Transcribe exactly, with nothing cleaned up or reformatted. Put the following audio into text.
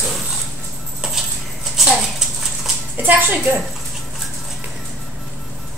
Hey, it's actually good.